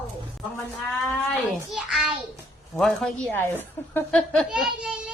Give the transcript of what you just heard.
ของมันอาย ที่ไอ โอ้ยค่อยขี้อาย เย้เย้